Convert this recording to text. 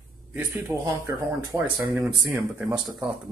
These people honked their horn twice. I didn't even see them, but they must have thought the